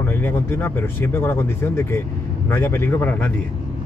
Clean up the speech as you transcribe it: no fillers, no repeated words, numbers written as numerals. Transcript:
Una línea continua, pero siempre con la condición de que no haya peligro para nadie.